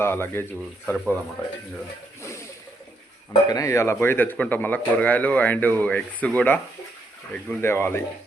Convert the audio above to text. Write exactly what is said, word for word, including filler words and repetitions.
Luggage సరిపోదన్నమాట. అందుకనే ఇలా పోయి తెచ్చుకుంటాం మళ్ళీ కూరగాయలు అండ్ ఎగ్స్ కూడా, ఎగ్గులు తేవాలి.